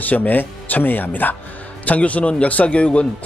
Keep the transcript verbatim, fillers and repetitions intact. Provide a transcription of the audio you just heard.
시험에 참여해야 합니다. 장 교수는 역사교육은